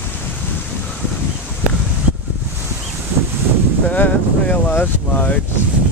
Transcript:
Pass me a last lights.